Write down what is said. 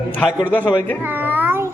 High করে দাও সবাইকে।